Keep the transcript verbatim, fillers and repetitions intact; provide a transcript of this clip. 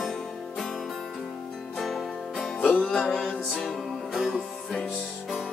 The lines in her face.